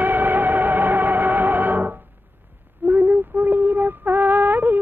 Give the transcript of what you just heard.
மனம் குளிர பாடி.